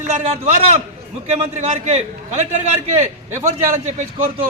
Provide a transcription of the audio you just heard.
గారి ద్వారా ముఖ్యమంత్రి గారికి, కలెక్టర్ గారికి రెఫర్ చేయాలని చెప్పేసి కోరుతూ.